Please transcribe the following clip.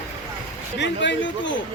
Bill બન્યું તું.